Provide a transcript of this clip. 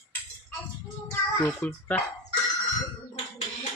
Gokulpura.